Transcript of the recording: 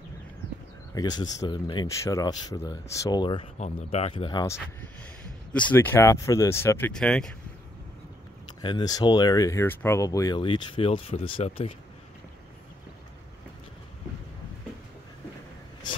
I guess it's the main shutoffs for the solar on the back of the house. This is the cap for the septic tank. And this whole area here is probably a leach field for the septic.